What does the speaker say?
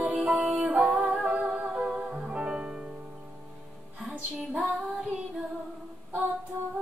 りは始まりの音。